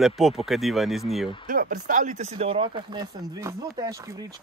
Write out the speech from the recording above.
Lepo pokadivani z njiju. Zdaj pa predstavljajte si, da v rokah nesem dve zelo težki vrečki.